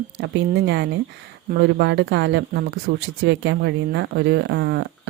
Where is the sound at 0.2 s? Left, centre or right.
Right.